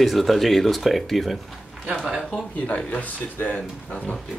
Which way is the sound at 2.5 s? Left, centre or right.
Left.